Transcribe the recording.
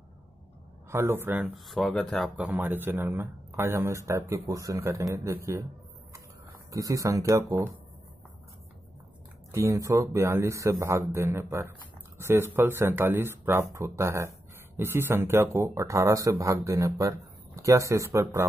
Hello friend, स्वागत है आपका हमारे चैनल में। आज हम इस टाइप के क्वेश्चन करेंगे। देखिए, किसी संख्या को 342 से भाग देने पर शेषफल 47 प्राप्त होता है। इसी संख्या को 18 से भाग देने पर क्या शेषफल प्राप्त।